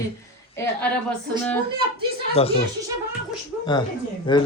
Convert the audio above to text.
Arabasını. Bunu yaptıysan Takılır. diğer şişe bana kuş burnu Ha. vereceğim.